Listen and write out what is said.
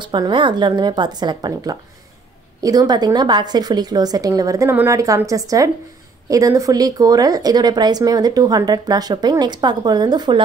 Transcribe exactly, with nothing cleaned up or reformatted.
பண்ணுவேன், அதுலேருந்துமே பார்த்து செலக்ட் பண்ணிக்கலாம். இதுவும் பார்த்தீங்கன்னா back side fully close செட்டிங்கில் வருது. நான் முன்னாடி காமிச்ச ஸ்டட் இது வந்து ஃபுல்லி கோரல். இதோட ப்ரைஸுமே வந்து two hundred plus shipping. Next பார்க்க போகிறது வந்து ஃபுல்லாக.